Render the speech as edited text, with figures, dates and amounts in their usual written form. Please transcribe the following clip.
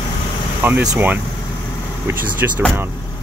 On this one, which is just around